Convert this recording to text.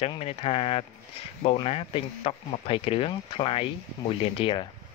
ចឹងមានន័យថាបូណាទិញតុក20គ្រឿងថ្លៃ1លានរៀល។